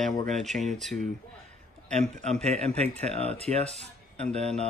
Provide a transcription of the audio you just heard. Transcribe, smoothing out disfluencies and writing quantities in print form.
And we're gonna change it to MPEG TS, and then